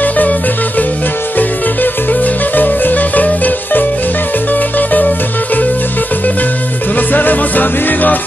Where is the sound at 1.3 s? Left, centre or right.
Left.